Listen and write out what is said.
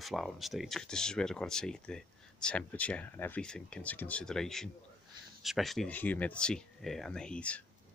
Flowering stage, because this is where I've got to take the temperature and everything into consideration, especially the humidity and the heat.